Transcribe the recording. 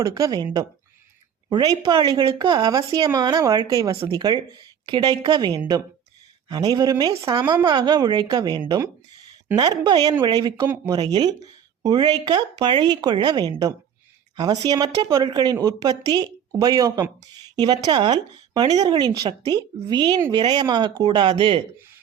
கொடுக்க வேண்டும். உழைப்பாளிகளுக்கு அவசியமான வாழ்க்கை வசதிகள் கிடைக்க வேண்டும். அனைவருமே சமமாக உழைக்க வேண்டும். நற்பயன் விளைவிக்கும் முறையில் உழைக்க பழகிக்கொள்ள வேண்டும். அவசியமற்ற பொருட்களின் உற்பத்தி, உபயோகம் இவற்றால் மனிதர்களின் சக்தி வீண் விரயமாக கூடாது.